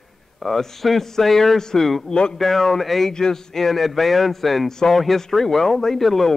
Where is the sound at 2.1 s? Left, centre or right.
Centre.